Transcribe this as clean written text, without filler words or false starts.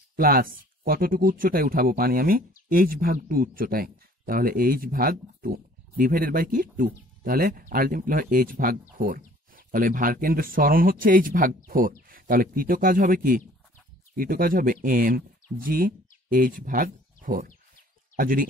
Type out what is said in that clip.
Plus কতটুকু উচ্চতায় উঠাবো পানি আমি? এইচ ভাগ টু উচ্চতায়, তাহলে এইচ ভাগ two divided by কি? টু, তাহলে আলটিমেটলি হয় এইচ ভাগ ফোর। তাহলে ভারকেন্দ্রের সরণ হচ্ছে এইচ ভাগ ফোর, তাহলে কৃতকাজ হবে কি? কৃতকাজ হবে M G H ভাগ ফোর। আর যদি